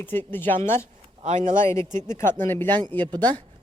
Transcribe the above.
Elektrikli camlar, aynalar elektrikli katlanabilen yapıda.